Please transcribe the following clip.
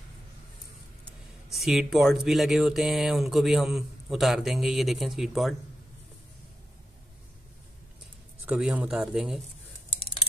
Seed pods भी लगे होते हैं, उनको भी हम उतार देंगे। ये देखें सीड पॉड, इसको भी हम उतार देंगे।